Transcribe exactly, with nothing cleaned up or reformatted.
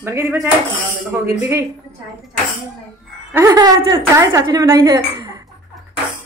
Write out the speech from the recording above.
बन गई दीपा चाय? हो गिर भी गई। अच्छा चाय चाची ने बनाई है।